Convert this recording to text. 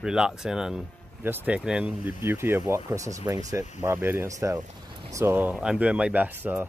Relaxing and just taking in the beauty of what Christmas brings it Barbadian style. So I'm doing my best.